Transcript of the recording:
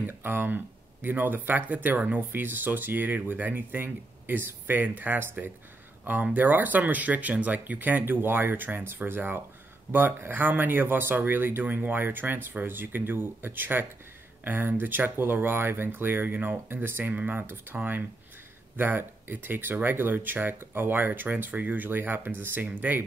You know, the fact that there are no fees associated with anything is fantastic. There are some restrictions, like you can't do wire transfers out. But how many of us are really doing wire transfers? You can do a check and the check will arrive and clear, you know, in the same amount of time that it takes a regular check. A wire transfer usually happens the same day.